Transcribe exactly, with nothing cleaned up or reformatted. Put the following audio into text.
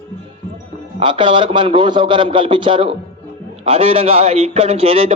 అక్కడ వరకు మనం రోడ్డు సౌకర్యం కల్పించారు. అదేవిధంగా ఇక్కడ నుంచి ఏదైతే.